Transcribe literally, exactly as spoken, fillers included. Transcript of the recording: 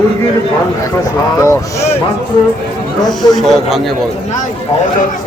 মুরগির মাংস একশো দশ। মাত্র নব্বই শ ভাঙে বলে। পাওয়া যাচ্ছে।